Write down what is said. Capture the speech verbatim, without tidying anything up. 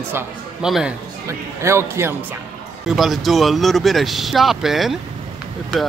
My man, like El Kiamsa. We're about to do a little bit of shopping at the